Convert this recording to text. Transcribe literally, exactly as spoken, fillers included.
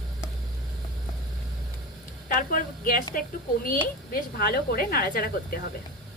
তারপর গ্যাসটা একটু কমিয়ে বেশ ভালো করে নাড়াচাড়া করতে হবে।